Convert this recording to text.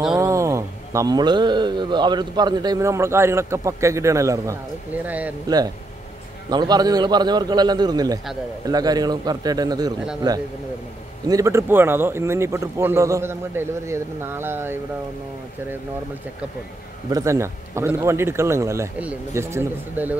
നമ്മൾ അവരടുത്ത് പറഞ്ഞ ടൈമിൽ നമ്മളെ കാര്യങ്ങളൊക്കെ പക്കയാക്കിയിട്ടാണ് എല്ലാവരും. അത് ക്ലിയർ ആയിരുന്നു. അല്ലേ? നമ്മൾ പറഞ്ഞു, നിങ്ങൾ പറഞ്ഞ വർക്കുകളെല്ലാം തീർന്നില്ലേ? അതെ. എല്ലാ കാര്യങ്ങളും കറക്റ്റായിട്ട് തന്നെ തീർന്നു അല്ലേ? ഇന്നിപ്പോൾ ട്രിപ്പ് വേണോ അതോ ഇന്ന് ഇനിയിപ്പോൾ ട്രിപ്പ് ഉണ്ടോ അതോ? നമുക്ക് ഡെലിവറി ചെയ്തിട്ട് നാളെ ഇവിടെ ഒന്ന് ചെറിയ നോർമൽ ചെക്കപ്പ് ഉണ്ട്. ഇവിടെ തന്നെ. അപ്പോൾ ഇന്നിപ്പോൾ വണ്ടി എടുക്കണല്ലോ നിങ്ങളല്ലേ? ഇല്ല. Just delivery.